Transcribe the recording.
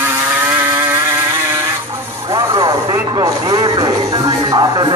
4, 5, 7.